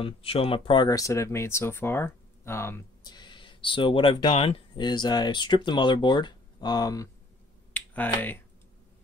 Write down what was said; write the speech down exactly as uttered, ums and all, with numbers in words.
Showing my progress that I've made so far. Um, so what I've done is I've stripped the motherboard. Um, I